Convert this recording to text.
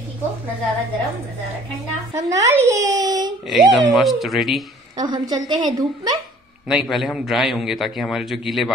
को न ज्यादा गर्म न ज्यादा ठंडा। हम नहा लिए एकदम मस्त रेडी। अब हम चलते हैं धूप में। नहीं, पहले हम ड्राई होंगे ताकि हमारे जो गीले।